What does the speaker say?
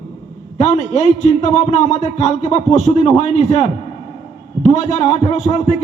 কারণ এই চিন্তাভাবনা আমাদের কালকে বা পরশুদিন হয়নি স্যার। 2018 সাল থেকে।